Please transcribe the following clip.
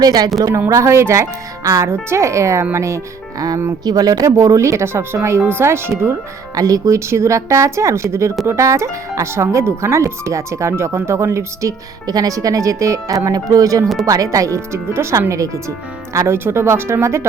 যায়, ধুলো নোংরা হয়ে যায়। আর হচ্ছে মানে কি বলে ওটাকে, বোরোলিন, এটা সবসময় ইউজ হয়। সিঁদুর আর লিকুইড সিঁদুর একটা আছে, আর সিঁদুরের কুটোটা আছে, আর সঙ্গে দুখানা লিপস্টিক আছে, কারণ যখন তখন লিপস্টিক এখানে সেখানে যেতে মানে প্রয়োজন হতে পারে, তাই লিপস্টিক দুটো সামনে রেখেছি। আর ওই ছোটো বক্সটার মধ্যে।